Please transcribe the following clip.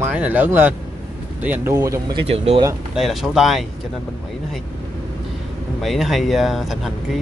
Máy này lớn lên để dành đua trong mấy cái trường đua đó. Đây là số tay, cho nên bên Mỹ nó hay thịnh hành cái.